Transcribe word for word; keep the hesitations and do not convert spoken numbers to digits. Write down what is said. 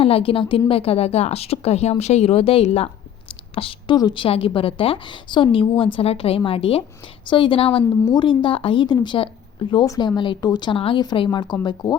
ಆಗಿ ನಾವು ತಿನ್ನಬೇಕಾದಾಗ ಅಷ್ಟು ಕಹಿ ಅಂಶ ಇರೋದೇ ಇಲ್ಲ, ಅಷ್ಟು ರುಚಿಯಾಗಿ ಬರುತ್ತೆ. ಸೊ ನೀವು ಒಂದು ಸಲ ಟ್ರೈ ಮಾಡಿ. ಸೊ ಇದನ್ನು ಒಂದು ಮೂರಿಂದ ಐದು ನಿಮಿಷ ಲೋ ಫ್ಲೇಮಲ್ಲಿಟ್ಟು ಚೆನ್ನಾಗಿ ಫ್ರೈ ಮಾಡ್ಕೊಬೇಕು.